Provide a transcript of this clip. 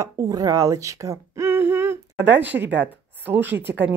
Уралочка. Угу. А дальше, ребят, слушайте комментарии.